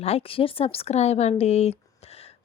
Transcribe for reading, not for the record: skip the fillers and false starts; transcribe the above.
Like, share, subscribe అండి.